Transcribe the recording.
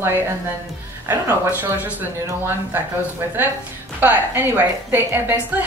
Light, and then I don't know what stroller, just the Nuna one that goes with it. But anyway, they basically